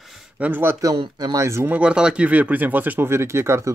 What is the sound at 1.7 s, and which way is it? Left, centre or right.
Speech, centre.